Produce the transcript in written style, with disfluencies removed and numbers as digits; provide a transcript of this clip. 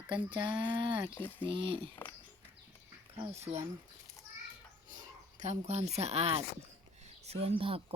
กันจ้า คลิปนี้ เข้าสวน ทำความสะอาด สวนผัก